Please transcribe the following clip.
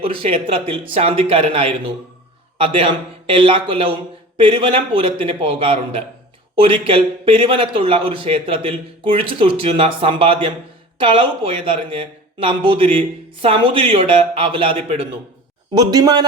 ഒരു ക്ഷേത്രത്തിൽ ശാന്തിക്കാരനായിരുന്നു. അദ്ദേഹം എല്ലാ കൊല്ലവും പെരുവനം പൂരത്തിന് പോകാറുണ്ട്. ഒരിക്കൽ പെരുവനത്തുള്ള ഒരു ക്ഷേത്രത്തിൽ കുഴിച്ചു സൂക്ഷിച്ചിരുന്ന സമ്പാദ്യം കളവ് പോയതറിഞ്ഞ് നമ്പൂതിരി സാമൂതിരിയോട് അവലാതിപ്പെടുന്നു. ബുദ്ധിമാനായ.